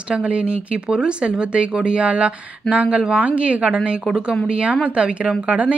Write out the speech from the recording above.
கஷ்டங்களை நீக்கி பொருள் செல்வத்தை கொடியாளா. நாங்கள் வாங்கிய கடனை கொடுக்க முடியாமல் தவிக்கிறோம். கடனை.